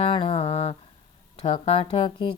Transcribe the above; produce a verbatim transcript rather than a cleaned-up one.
ठकाठकी.